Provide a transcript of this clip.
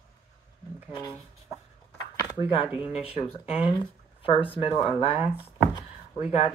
Okay. We got the initials N, first, middle, or last. We got